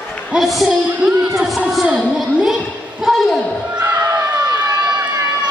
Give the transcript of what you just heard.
FC Unitas Assen met Nick Kuijer.